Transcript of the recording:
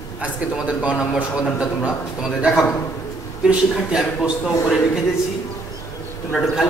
আজকে তোমাদের গ নম্বর সমাধানটা তোমাদের দেখাবো। প্রিয় শিক্ষার্থী, আমি প্রশ্ন উপরে লিখে দিয়েছি, তোমরা একটু খেয়াল।